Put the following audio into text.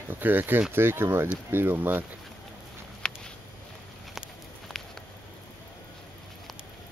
Okay, I can't take the pillow, Mac.